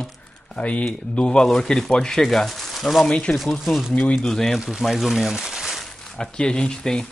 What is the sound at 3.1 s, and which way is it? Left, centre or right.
Speech, left.